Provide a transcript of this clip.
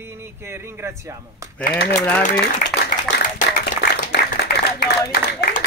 Che ringraziamo. Bene, bravi.